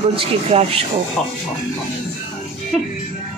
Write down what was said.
Gunski crush ko.